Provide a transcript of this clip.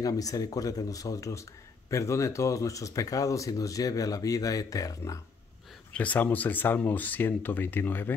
Tenga misericordia de nosotros, perdone todos nuestros pecados y nos lleve a la vida eterna. Rezamos el Salmo 129.